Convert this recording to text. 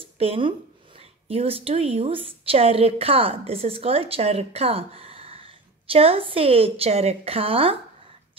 Spin used to use charkha. This is called charkha. Ch se charkha.